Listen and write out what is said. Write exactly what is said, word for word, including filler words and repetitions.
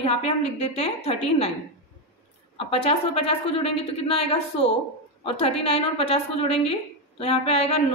यहाँ पे हम लिख देते हैं थर्टी नाइन। अब पचास और पचास को जोड़ेंगे तो कितना आएगा सौ, और थर्टी नाइन और पचास को जोड़ेंगे तो यहाँ पे आएगा।